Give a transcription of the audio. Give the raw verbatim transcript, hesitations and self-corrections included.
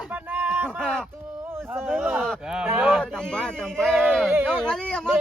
સપનામાં તું તંબા, તંબા. જો ખાલી અમાર.